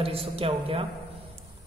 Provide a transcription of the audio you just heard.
तो क्या हो गया?